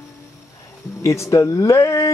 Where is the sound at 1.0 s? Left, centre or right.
Left.